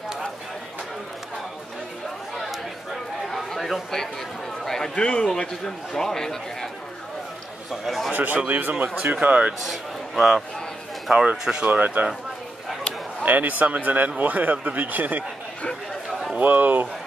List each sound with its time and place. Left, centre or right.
2.4 s chatter: centre
4.6 s a man's voice: centre
7.7 s speech: centre
8.1 s speech: right
9.6 s a man's voice: centre
11.6 s speech: right
13.2 s speech: right
16.3 s speech: right